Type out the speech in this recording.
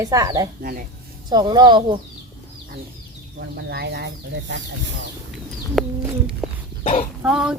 สะได้ นั่นแหละ สองหน่อพู อันมันหลายหลายก็เลยตัดอันออก เฮา